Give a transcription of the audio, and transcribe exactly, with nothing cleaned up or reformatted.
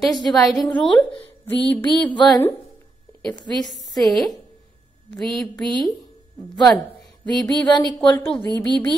Is dividing rule? V B one, if we say V B one, V B one equal to V B B.